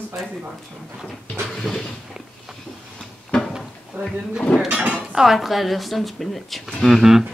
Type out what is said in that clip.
Spicy bok choy. But I didn't do carrot tops. I like lettuce and spinach.